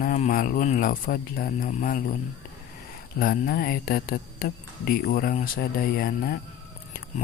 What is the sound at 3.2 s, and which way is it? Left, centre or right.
Speech, left.